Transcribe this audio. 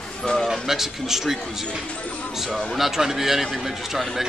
Mexican street cuisine. So we're not trying to be anything, we're just trying to make